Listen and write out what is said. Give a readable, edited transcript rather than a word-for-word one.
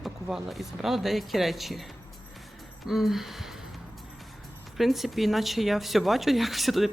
Пакувала і забрала деякі речі. В принципі, наче я все бачу, як все туди.